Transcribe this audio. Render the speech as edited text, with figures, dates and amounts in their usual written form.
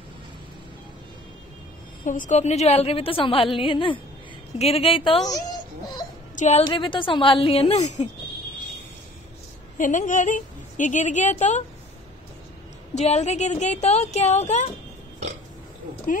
उसको अपनी ज्वेलरी भी तो संभालनी है ना, गिर गई तो ज्वेलरी भी तो संभालनी है ना, है ना गौरी? ये गिर गया तो ज्वेलरी गिर गई तो क्या होगा?